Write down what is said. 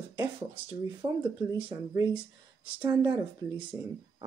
Efforts to reform the police and raise standard of policing.